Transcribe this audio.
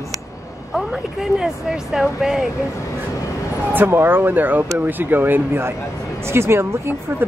Oh my goodness, they're so big. Tomorrow when they're open, we should go in and be like, excuse me, I'm looking for the